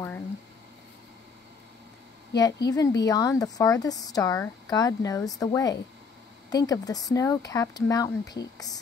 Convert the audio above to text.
Yet even beyond the farthest star, God knows the way. Think of the snow-capped mountain peaks.